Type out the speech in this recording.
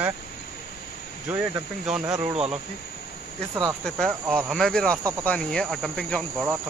जो ये dumping zone है रोड वालों की, इस रास्ते पे, और हमें भी रास्ता पता नहीं है। और डंपिंग जोन बड़ा।